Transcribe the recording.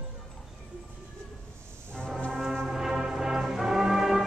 (no speech)